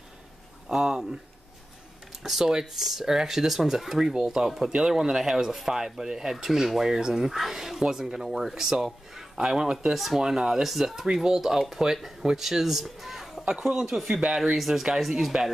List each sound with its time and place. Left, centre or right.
0.7 s speech: centre
2.2 s speech: centre
9.9 s speech: centre
10.2 s speech: centre